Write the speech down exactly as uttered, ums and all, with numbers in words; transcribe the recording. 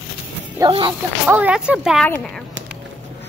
You don't have to. Oh, that's a bag in there.